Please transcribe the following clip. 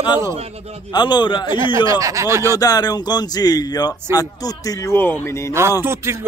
Allora, io voglio dare un consiglio a tutti gli uomini, no? A tutti gli